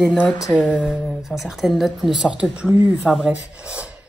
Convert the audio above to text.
Des notes, enfin certaines notes ne sortent plus, enfin bref.